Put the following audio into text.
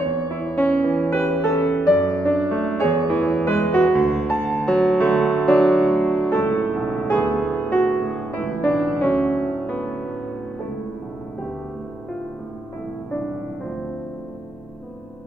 (no speech)